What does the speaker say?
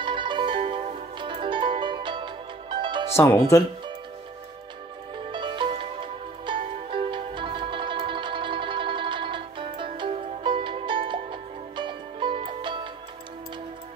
上龙尊。